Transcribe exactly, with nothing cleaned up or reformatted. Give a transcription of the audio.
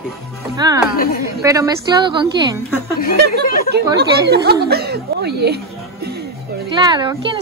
Ah, pero mezclado con quién? ¿Por qué? Oye. Claro, ¿quién?